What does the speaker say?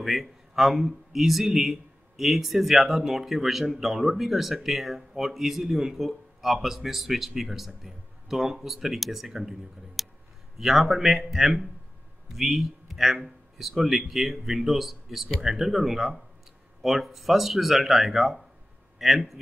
हुए हम इजीली एक से ज़्यादा नोड के वर्जन डाउनलोड भी कर सकते हैं और इजीली उनको आपस में स्विच भी कर सकते हैं। तो हम उस तरीके से कंटिन्यू करेंगे। यहाँ पर मैं MVM इसको लिख के विंडोज़ इसको एंटर करूँगा और फर्स्ट रिज़ल्ट आएगा।